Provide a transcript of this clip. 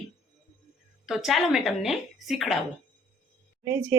તો ચાલો, મેં તમને શીખડાવું. મેં જે.